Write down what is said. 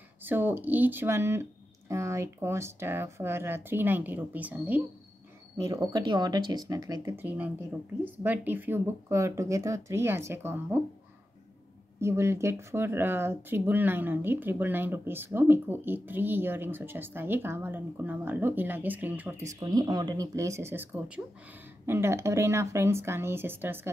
So each one it cost for ₹390 అండి. మీరు ఒకటి ఆర్డర్ చేసినట్లయితే ₹390, but if you book together three as a combo, you will get for 999 అండి. 999 రూపీస్లో మీకు ఈ three ear rings వచ్చేస్తాయి. కావాలనుకున్న వాళ్ళు ఇలాగే స్క్రీన్ షాట్ తీసుకొని ఆర్డర్ని ప్లేస్ చేసేసుకోవచ్చు. అండ్ ఎవరైనా ఫ్రెండ్స్ కానీ సిస్టర్స్.